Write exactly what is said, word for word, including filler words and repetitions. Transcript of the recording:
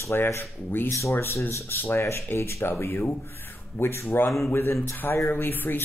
Slash resources slash H W, which run with entirely free.